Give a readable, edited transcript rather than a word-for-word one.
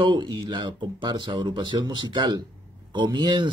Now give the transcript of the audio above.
Y la comparsa, agrupación musical, comienza.